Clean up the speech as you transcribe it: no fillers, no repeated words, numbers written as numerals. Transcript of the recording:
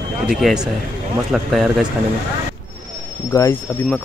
ये देखिए ऐसा है, मस्त लगता है यार गाइस खाने में। गाइस अभी मैं।